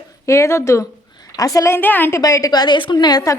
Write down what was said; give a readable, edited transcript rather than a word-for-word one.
ఏదొద్దు, అసలైందే antibiotic అది వేసుకుంటున్నా కదా.